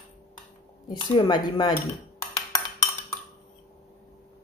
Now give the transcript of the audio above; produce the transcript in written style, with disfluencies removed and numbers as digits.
Isiwe maji maji.